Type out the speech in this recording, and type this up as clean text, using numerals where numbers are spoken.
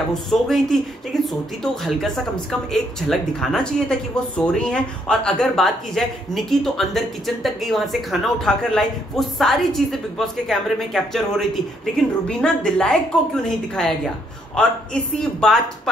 वो सो गई थी, लेकिन सोती तो हल्का सा कम से कम एक झलक दिखाना चाहिए था कि वो सो रही हैं। और अगर बात की जाए, निकी तो अंदर किचन तक गई, वहां से खाना उठाकर लाई, वो सारी चीजें बिग बॉस के कैमरे में कैप्चर हो रही थी, लेकिन रुबीना दिलैक को क्यों नहीं दिखाया गया? और इसी बात